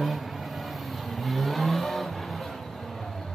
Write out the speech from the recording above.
(no speech)